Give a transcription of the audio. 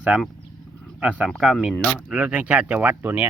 39 มิลเนาะแล้วช่างชาติจะวัดตัวเนี้ย